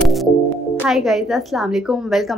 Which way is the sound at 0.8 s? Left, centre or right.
Centre.